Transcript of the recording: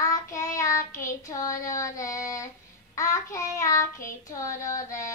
Ake ake torore, ake ake torore.